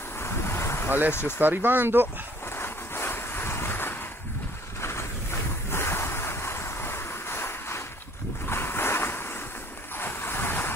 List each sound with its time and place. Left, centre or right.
0.2 s vehicle: left
1.4 s speech: right
2.5 s vehicle: left
5.7 s waves: left
8.5 s a sound: left
9.9 s vehicle: left